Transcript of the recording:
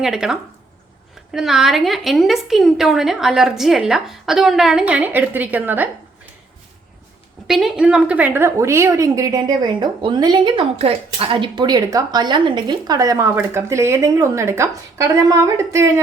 എടുക്കണം. പിന്നെ നാരങ്ങ എന്റെ സ്കിൻ ടോണിന് അലർജി അല്ല, അതുകൊണ്ടാണ് ഞാൻ എടുത്തിരിക്കുന്നത്. പിന്നെ ഇനി നമുക്ക് വേണ്ടത് ഒരേ ഒരു ഇൻഗ്രീഡിയൻറ്റേ വേണ്ടൂ. ഒന്നില്ലെങ്കിൽ നമുക്ക് അരിപ്പൊടി എടുക്കാം, അല്ലാന്നുണ്ടെങ്കിൽ കടലമാവ് എടുക്കാം. ഇതിലേതെങ്കിലും ഒന്ന് എടുക്കാം. കടലമാവ് എടുത്തു കഴിഞ്ഞാൽ